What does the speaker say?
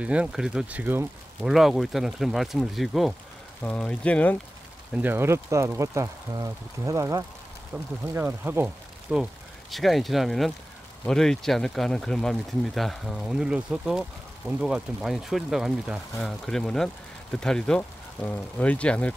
그래도 지금 올라오고 있다는 그런 말씀을 드리고, 이제는 이제 얼었다 녹았다 그렇게 하다가 좀 더 성장을 하고 또 시간이 지나면은 얼어 있지 않을까 하는 그런 마음이 듭니다. 오늘로서 또 온도가 좀 많이 추워진다고 합니다. 그러면은 느타리도 얼지 않을까.